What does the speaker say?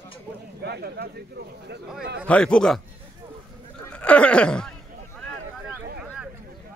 Hai, fuga!